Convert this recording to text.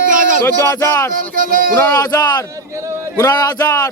14,000, 15,000, 15,000।